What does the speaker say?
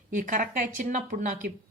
ఈ కరక్కాయ చిన్నప్పుడు నాకు.